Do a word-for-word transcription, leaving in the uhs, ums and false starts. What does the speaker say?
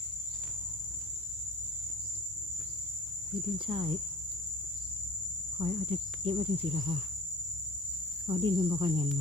มีดินทราย คอยเอาจะเก็บไว้จังสีละค่ะ เพราะดินมันบ่ค่อยแน่น.